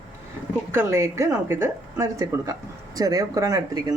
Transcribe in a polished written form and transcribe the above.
കുക്കറിലേക്ക് നമുക്കിത് നിരത്തി കൊടുക്കാം. ചെറിയ കുക്കറാണ് എടുത്തിരിക്കുന്നത്.